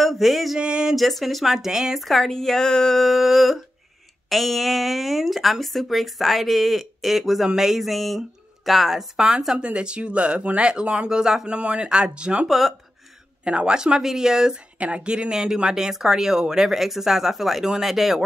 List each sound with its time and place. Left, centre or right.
0.0 s a sound: centre
0.6 s a sound: right
0.9 s speech: centre
2.0 s speech: centre
9.1 s speech: centre
9.6 s speech: right
11.4 s speech: right
12.4 s speech: centre
13.4 s speech: right
14.8 s speech: right; by 16.6 s centre
16.6 s speech: centre